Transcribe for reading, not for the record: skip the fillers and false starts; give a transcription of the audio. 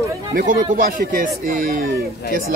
Men konbyen w achte kès lay?